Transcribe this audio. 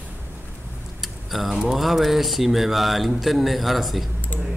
Vamos a ver si me va el internet. Ahora sí.